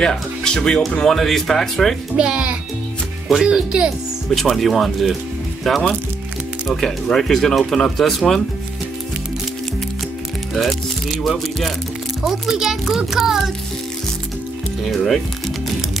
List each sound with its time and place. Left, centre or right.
0.0 s speech: centre
2.1 s speech: right
4.4 s speech: centre
10.5 s speech: centre
12.3 s speech: centre
14.9 s speech: centre